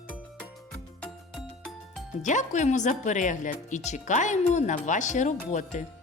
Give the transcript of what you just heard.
Дякуємо за перегляд і чекаємо на ваші роботи.